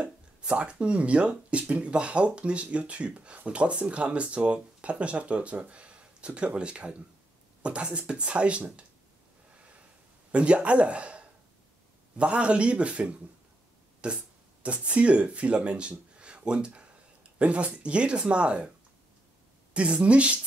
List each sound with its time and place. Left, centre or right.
0.0 s speech: right
10.3 s speech: right
16.2 s a sound: right
17.4 s speech: right
19.7 s speech: right